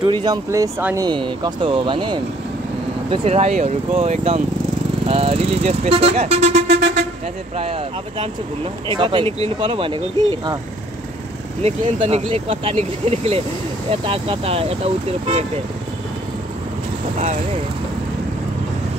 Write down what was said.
Tourism place अनि कस्तो हो भने त्यो चाहिँ राईहरूको एकदम रिलिजियस प्लेस हो क्या। त्यहाँ चाहिँ प्रायः अब जान्छु घुम्न, एक निक्लिनु पर्यो भनेको कि निक्ले नि त निक्ले, कता निक्ले निक्ले, यता कता यता उतिर पुगेको थिएँ। कता भने।